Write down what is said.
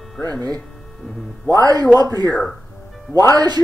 Grammy, why are you up here? Why is she